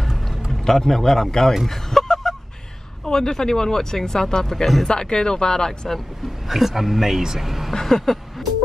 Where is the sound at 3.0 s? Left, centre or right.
Centre.